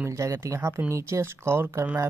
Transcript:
मिल जाएगा। तो यहाँ पे नीचे स्क्रॉल करना है।